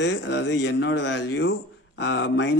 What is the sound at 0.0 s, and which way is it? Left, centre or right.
Speech, left.